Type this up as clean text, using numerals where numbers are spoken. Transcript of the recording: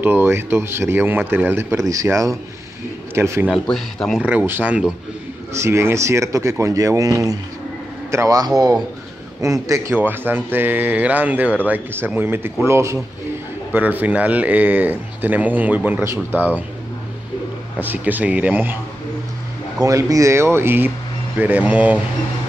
Todo esto sería un material desperdiciado que al final pues estamos reusando. Si bien es cierto que conlleva un trabajo, un tequio bastante grande, ¿verdad? Hay que ser muy meticuloso, pero al final tenemos un muy buen resultado. Así que seguiremos con el video y veremos.